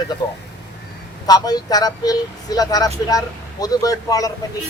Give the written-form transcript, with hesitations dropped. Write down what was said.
தமிழ் தரப்பில் சில தரப்பினர் பொது வேட்பாளர் பற்றி.